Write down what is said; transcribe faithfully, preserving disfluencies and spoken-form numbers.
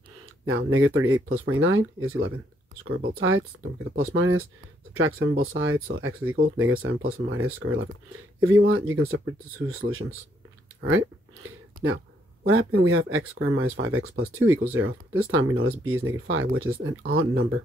Now, negative thirty-eight plus forty-nine is eleven. Square both sides, don't forget the plus minus. Subtract seven both sides, so x is equal to negative seven plus or minus square eleven. If you want, you can separate the two solutions. All right. Now, what happened? We have x squared minus five x plus two equals zero. This time we notice b is negative five, which is an odd number.